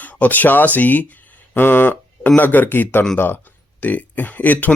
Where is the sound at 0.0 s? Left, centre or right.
Left.